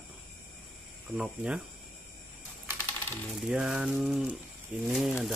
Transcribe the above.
Knobnya. Kemudian ini ada.